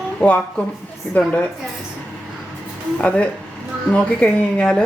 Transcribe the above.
Vacuum ഇതുണ്ട്. അത് നോക്കിക്കഴിഞ്ഞ് കഴിഞ്ഞാൽ.